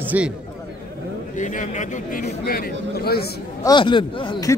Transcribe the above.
زين. من عندو 82. الرئيس. أهلا. كي.